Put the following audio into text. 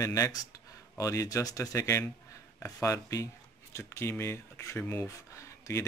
Next, और ये just a second FRP चुटकी में रिमूव। तो ये।